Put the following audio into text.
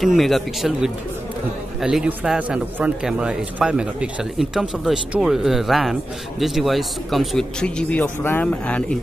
Megapixel with LED flash, and the front camera is 5 megapixel. In terms of the store RAM, this device comes with 3 GB of RAM, and in